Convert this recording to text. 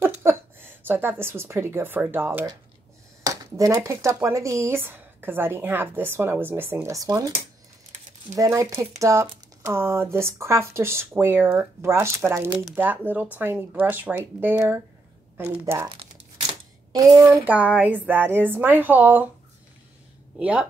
So I thought this was pretty good for $1. Then I picked up one of these because I didn't have this one. I was missing this one. Then I picked up this Crafter Square brush, but I need that little tiny brush right there. I need that. And guys, that is my haul. Yep.